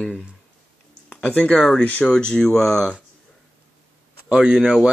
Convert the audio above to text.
I think I already showed you, oh, you know what?